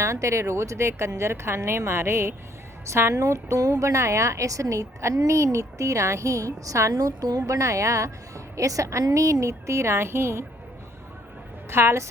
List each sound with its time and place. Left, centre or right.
0.0 s a woman's voice: right
11.7 s a woman's voice: right